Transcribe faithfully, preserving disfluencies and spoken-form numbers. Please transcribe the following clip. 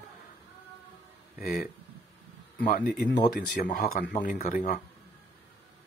Eh mahni in note insiam ang kha kan hmangin ka ring a.